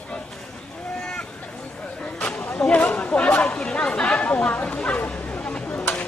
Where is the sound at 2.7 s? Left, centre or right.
Left.